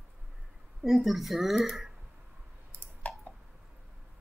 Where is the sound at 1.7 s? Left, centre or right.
Centre.